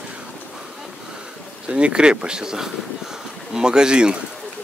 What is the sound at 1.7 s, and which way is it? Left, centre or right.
Speech, centre.